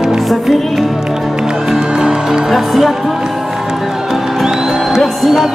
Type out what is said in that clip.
C'est fini. Merci à tous. Merci la